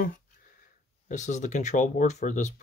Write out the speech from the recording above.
This is the control board for this